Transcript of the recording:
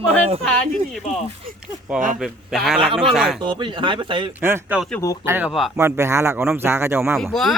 บ่เป็นปลาอยู่นี่บ่ เพราะว่าไปหาลักน้ำสา ตัวไปหายไปใส่ ฮะ 96 ตัว อะไรก็พ่อ มันไปหาลักเอาน้ำสาเขาเจ้ามาบ่ บ่